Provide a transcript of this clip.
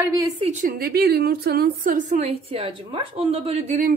Terbiyesi için de bir yumurtanın sarısına ihtiyacım var. Onu da böyle derin